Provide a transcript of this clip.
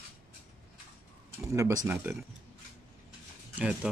Labas natin. Eto.